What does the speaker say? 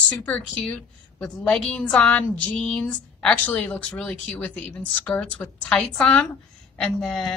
Super cute with leggings on, jeans. Actually looks really cute with even skirts with tights on. And then